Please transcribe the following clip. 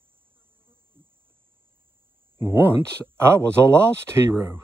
Once I was a lost hero.